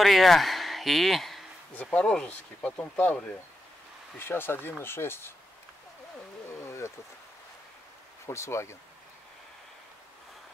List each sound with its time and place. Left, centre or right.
0.0 s speech: centre
1.8 s speech: centre
4.2 s speech: left
6.5 s a sound: left
8.3 s speech: left